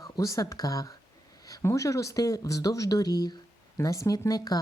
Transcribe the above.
У садках. Може рости вздовж доріг, на смітниках.